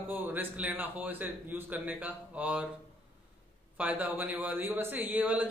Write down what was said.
आपको रिस्क लेना हो इसे यूज़ करने का और फ़ायदा होगा नहीं होगा। वैसे ये वाला।